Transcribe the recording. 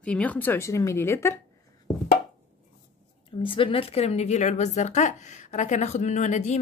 في 125 مليلتر. بالنسبة لبنات الكريم نيفيا العلبة الزرقاء راه كناخذ منه أنا ديما.